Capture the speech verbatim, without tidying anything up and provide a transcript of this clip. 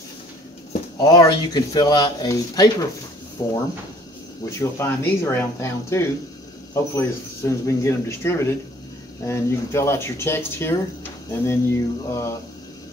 Or you can fill out a paper form, which you'll find these around town too, hopefully as soon as we can get them distributed. And you can fill out your text here, and then you uh,